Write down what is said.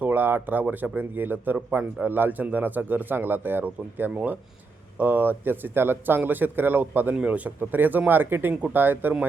16-18 वर्षापर्यंत गेलं तर लाल चंदनाचा गर चांगला तयार होतो आणि त्यामुळं त्याला चांगलं शेतकऱ्याला उत्पादन मिळू शकतं. तर ह्याचं मार्केटिंग कुठं आहे? तर.